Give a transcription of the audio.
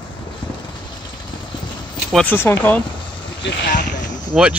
What's this one called? What just happened? What